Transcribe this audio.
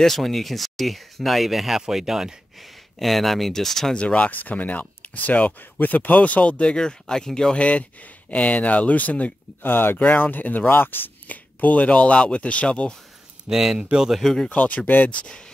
This one you can see not even halfway done. And I mean, just tons of rocks coming out. So with a post hole digger, I can go ahead and loosen the ground in the rocks, pull it all out with a shovel, then build the Hugelkultur beds.